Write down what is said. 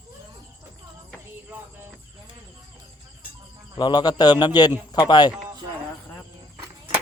แล้วเราก็เติมน้ำเย็นเข้าไป ใช่แล้วครับ